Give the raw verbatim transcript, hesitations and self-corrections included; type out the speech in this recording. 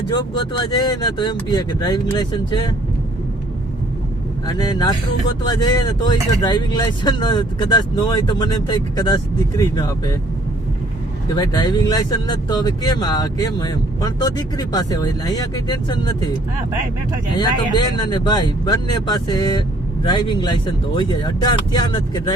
Job ગોતવા જઈએ ને તો એમ કહે કે ડ્રાઇવિંગ લાયસન્સ છે, અને નાતરું ગોતવા જઈએ ને તોય જો ડ્રાઇવિંગ લાયસન્સ કદાચ ન હોય તો મને એમ થાય કે કદાચ દીકરી ન આપે કે ભાઈ ડ્રાઇવિંગ લાયસન્સ નથી તો હવે કેમ આ કેમ એમ. પણ તો દીકરી પાસે હોય એટલે અહીંયા કઈ ટેન્શન નથી. હા, ભાઈ બેઠો છે. અહીંયા તો બેન અને ભાઈ બંને પાસે ડ્રાઇવિંગ લાયસન્સ તો હોય જ. અઢાર થયા નથી કે.